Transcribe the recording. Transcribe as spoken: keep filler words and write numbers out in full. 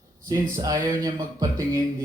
Since ayaw niya magpatingin.